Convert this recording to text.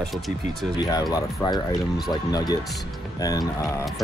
Specialty pizzas. We have a lot of fryer items like nuggets and